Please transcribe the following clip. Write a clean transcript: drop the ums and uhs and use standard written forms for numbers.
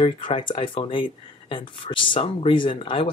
Cracked iPhone 8, and for some reason iOS